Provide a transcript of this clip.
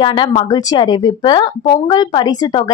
மகிழ்ச்சி அறிவிப்பு. பொங்கல் பரிசு தொகை.